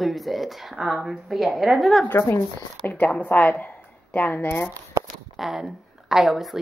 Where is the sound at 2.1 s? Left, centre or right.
Left.